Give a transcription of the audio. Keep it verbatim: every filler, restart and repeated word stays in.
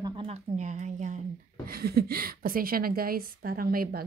Ng anak niya. Ayan. Pasensya na guys, parang may bag.